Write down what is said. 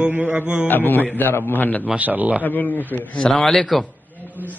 أبو مطيع. دار أبو مهند، ما شاء الله. أبو المطيع. السلام عليكم.